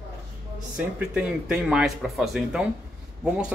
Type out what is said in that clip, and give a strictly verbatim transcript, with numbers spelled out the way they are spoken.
Sempre tem, tem mais pra fazer. Então, vou mostrar.